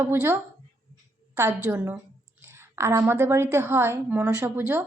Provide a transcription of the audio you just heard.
পুজো তার জন্য। আর আমাদের বাড়িতে হয় মনসা পুজো।